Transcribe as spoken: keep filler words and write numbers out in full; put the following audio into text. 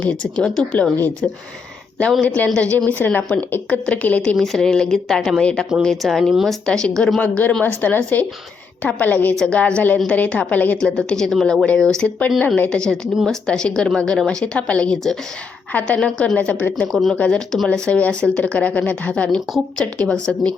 घ्यायचं किंवा तूप लावून घ्यायचं. लावून घेतल्यानंतर जे मिश्रण आपण एकत्र केले ते मिश्रण लगेच ताटामध्ये टाकून घ्यायचं आणि मस्त असे गरमागरम असतानाच हे थापायला घ्यायचं. गार झाल्यानंतर हे थापायला घेतलं तर त्याचे तुम्हाला वड्या व्यवस्थित पडणार नाही. त्याच्यासाठी मस्त असे गरमागरम असे थापायला घ्यायचं. हातानं करण्याचा प्रयत्न करू नका. जर तुम्हाला सवय असेल तर करा, करण्यात हाताने खूप चटके बसतात. मी.